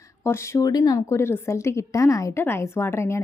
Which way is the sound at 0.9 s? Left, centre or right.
Left.